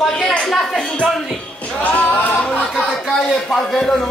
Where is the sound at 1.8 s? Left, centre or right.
Left.